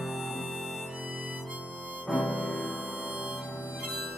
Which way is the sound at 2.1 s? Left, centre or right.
Centre.